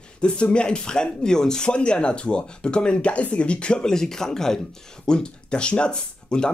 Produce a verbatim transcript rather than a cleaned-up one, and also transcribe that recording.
Desto mehr entfremden wir uns von der Natur, bekommen geistige wie körperliche Krankheiten und der Schmerz und damit